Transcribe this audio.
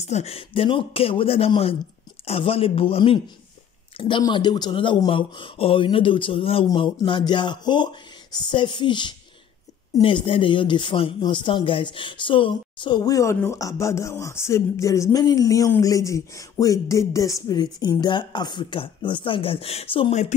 Understand? They don't care whether that man available. I mean, that man dey with another woman or you know dey with another woman. Now their whole selfishness na they just define. You understand, guys? So we all know about that one. Say there is many young lady wey dey desperate in that Africa. You understand, guys? So my